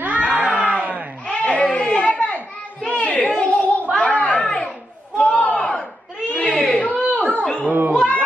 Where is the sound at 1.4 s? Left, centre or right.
Left.